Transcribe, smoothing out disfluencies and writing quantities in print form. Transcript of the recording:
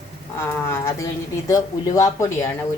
അത് കഴിഞ്ഞിട്ട് ഇത് ഉലുവാപ്പൊടിയാണ്.